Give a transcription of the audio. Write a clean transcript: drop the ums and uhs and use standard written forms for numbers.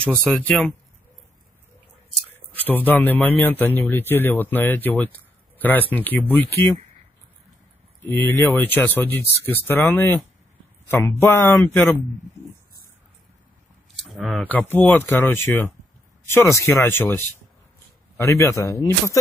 Закончился тем, что в данный момент они влетели вот на эти вот красненькие буйки. И левая часть водительской стороны, там бампер, капот, короче, все расхерачилось. Ребята, не повторяйте.